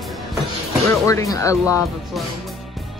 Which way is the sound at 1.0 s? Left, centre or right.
Centre.